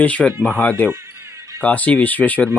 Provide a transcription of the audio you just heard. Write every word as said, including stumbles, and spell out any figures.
Vishweshwar Mahadev, Kashi Vishweshwar.